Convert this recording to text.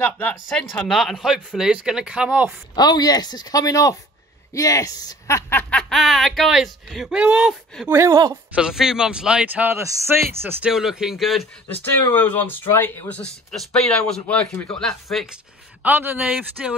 Up that centre nut and hopefully it's going to come off. Oh yes, it's coming off. Yes! Guys, we're off! We're off! So it's a few months later, the seats are still looking good. The steering wheel's on straight. It was the speedo wasn't working. We got that fixed. Underneath still